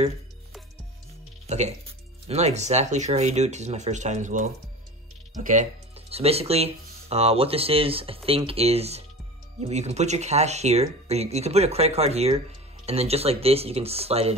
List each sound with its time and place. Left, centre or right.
1.5 s speech: right